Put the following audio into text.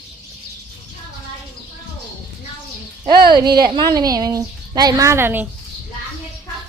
เออ นี่แหละ มาเลยแม่ มานี่ ได้มาแล้วนี่